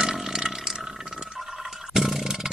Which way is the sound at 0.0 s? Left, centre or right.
Centre.